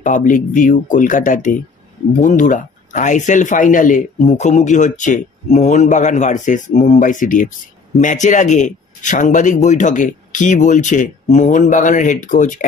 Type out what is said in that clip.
Public view কলকাতাতে। বন্ধুরা, ISL ফাইনালে মুখোমুখি হচ্ছে Mohun Bagan versus Mumbai city FC. ম্যাচের আগে সাংবাদিক বৈঠকে কি বলছে মোহনবাগানের হেড কোচ?